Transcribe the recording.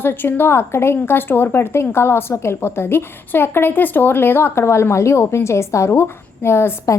వచ్చిందో అక్కడే ఇంకా స్టోర్ పెడితే ఇంకా లాస్లోకి వెళ్ళిపోతుంది. సో ఎక్కడైతే స్టోర్ లేదో అక్కడ వాళ్ళు మళ్ళీ ఓపెన్ చేస్తారు.